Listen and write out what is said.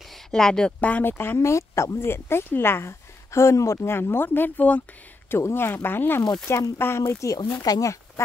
Là được 38 m, tổng diện tích là hơn 1.001 mét vuông. Chủ nhà bán là 130 triệu nha cả nhà.